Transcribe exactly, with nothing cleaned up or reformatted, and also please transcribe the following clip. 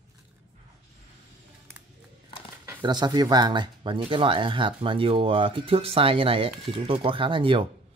Đây là sapphire vàng này, và những cái loại hạt mà nhiều kích thước size như này ấy, thì chúng tôi có khá là nhiều.